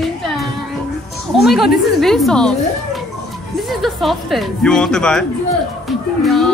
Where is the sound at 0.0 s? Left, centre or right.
Centre.